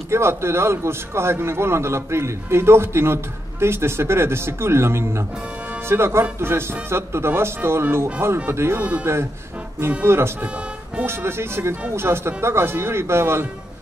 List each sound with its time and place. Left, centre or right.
0.1 s a man's voice: right
8.7 s speech: right
9.8 s a man's voice: right